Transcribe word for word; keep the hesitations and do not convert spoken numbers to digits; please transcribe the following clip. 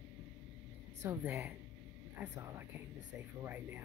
So that, that's all I came to say for right now.